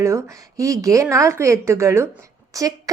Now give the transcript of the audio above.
ಹೀಗೆ ನಾಲ್ಕು ಎತ್ತುಗಳು ಚಿಕ್ಕ.